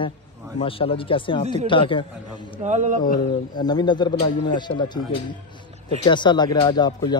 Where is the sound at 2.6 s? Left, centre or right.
Right.